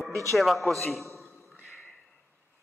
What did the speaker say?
Diceva così.